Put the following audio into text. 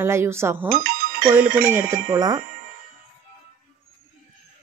நல்லா யூஸ் ஆகும். கோயிலுக்கும் நீங்கள் எடுத்துகிட்டு போகலாம்.